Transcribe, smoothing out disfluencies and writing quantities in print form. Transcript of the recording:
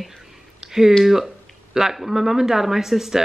Who, like my mum and dad and my sister